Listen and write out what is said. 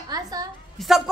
सबको।